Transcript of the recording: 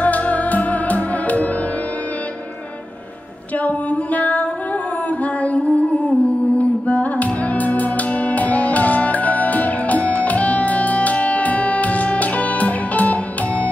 Trong nắng hành vàng.